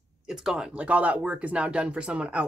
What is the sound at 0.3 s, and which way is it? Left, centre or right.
Speech, centre.